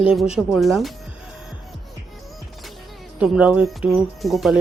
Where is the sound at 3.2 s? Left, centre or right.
Centre.